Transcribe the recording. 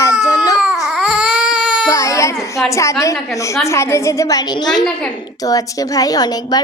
তার জন্য ভাই আর ছাদে যেতে পারিনি। তো আজকে ভাই অনেকবার।